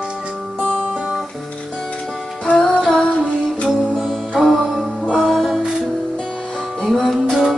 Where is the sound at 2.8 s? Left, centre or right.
Centre.